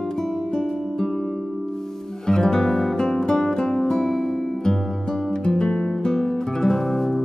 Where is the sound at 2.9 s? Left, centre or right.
Centre.